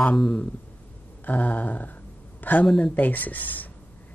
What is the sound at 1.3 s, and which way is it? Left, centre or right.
Speech, left.